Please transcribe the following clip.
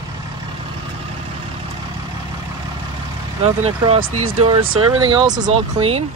Nothing across these doors, so everything else is all clean.